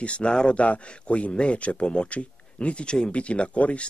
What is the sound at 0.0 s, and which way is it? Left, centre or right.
Speech, left.